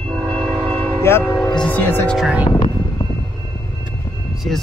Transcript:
Yep, it's a CSX train.